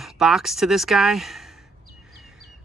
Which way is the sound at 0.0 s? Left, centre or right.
Centre.